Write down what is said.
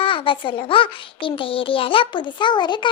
அவ சொல்லுவா, இந்த ஏரியால புதுசா ஒரு